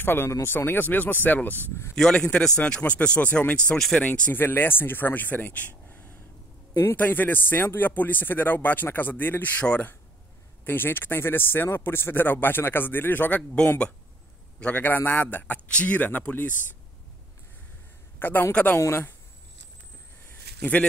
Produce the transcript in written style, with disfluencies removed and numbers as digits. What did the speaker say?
Falando, não são nem as mesmas células. E olha que interessante como as pessoas realmente são diferentes, envelhecem de forma diferente. Um está envelhecendo e a Polícia Federal bate na casa dele, ele chora. Tem gente que está envelhecendo, a Polícia Federal bate na casa dele, ele joga bomba, joga granada, atira na polícia. Cada um, cada um, né? Envelhecer.